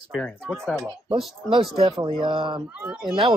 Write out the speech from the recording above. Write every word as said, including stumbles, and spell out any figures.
Experience. What's that like? Most, most definitely. Um, and that was.